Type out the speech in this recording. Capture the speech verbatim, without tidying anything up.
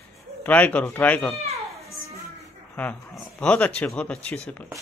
Try करो, try करो। हाँ हाँ, बहुत अच्छे, बहुत अच्छी से पढ़।